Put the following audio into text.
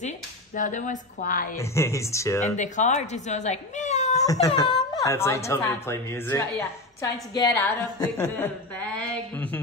The other one's quiet. He's chill. In the car, just was like, meow, meow, meow. That's why he told me to play music. Yeah, trying to get out of the bag.